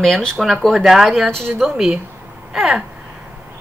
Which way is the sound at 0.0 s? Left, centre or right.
Centre.